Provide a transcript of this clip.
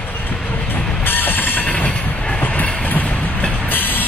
(no speech)